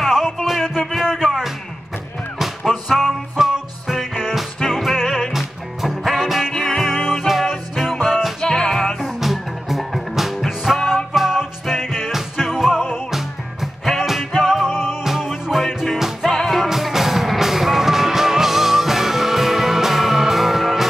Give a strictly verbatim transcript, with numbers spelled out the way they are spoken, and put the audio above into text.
Hopefully at the beer garden. Well, some folks think it's too big and it uses too much gas. Some folks think it's too old and it goes way too fast. But my love is bigger than a Honda.